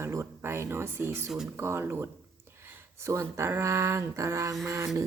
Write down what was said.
หลุดไปเนาะ40ก็หลุด ส่วนตารางมา